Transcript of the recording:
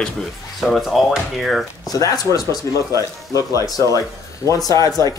Booth. So it's all in here. So that's what it's supposed to be look like. So like one side's like